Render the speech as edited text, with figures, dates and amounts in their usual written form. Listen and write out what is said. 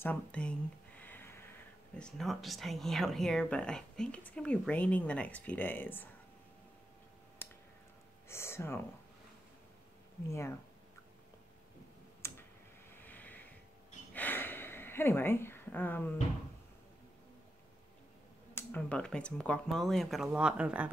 Something. It's not just hanging out here, but I think it's gonna be raining the next few days. So, yeah. Anyway, I'm about to make some guacamole. I've got a lot of